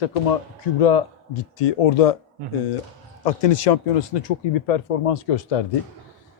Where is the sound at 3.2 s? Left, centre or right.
Left.